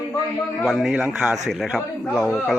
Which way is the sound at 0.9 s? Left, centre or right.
Centre.